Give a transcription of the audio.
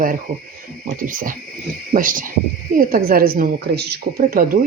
От і все. Бачите. І отак зараз знову кришечку прикладу.